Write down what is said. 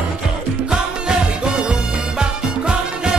Come let we go rumba, come let.